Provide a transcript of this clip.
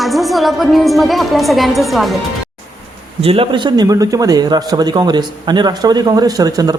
माझं सोलापूर न्यूजमध्ये आपल्या सगळ्यांचं स्वागत. जिल्हा परिषद निवडणुकीमध्ये राष्ट्रवादी काँग्रेस आणि राष्ट्रवादी काँग्रेस शरदचंद्र.